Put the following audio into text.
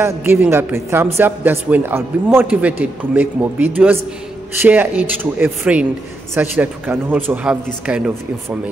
Giving up a thumbs up, that's when I'll be motivated to make more videos. Share it to a friend such that we can also have this kind of information.